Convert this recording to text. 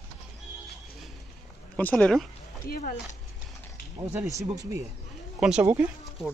कौन सा ले रहे हो? ये वाला। और sir history books भी है। कौन सा बुक है?